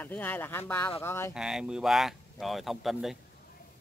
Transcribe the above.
Thứ hai là 23 bà con ơi. 23. Rồi thông tin đi.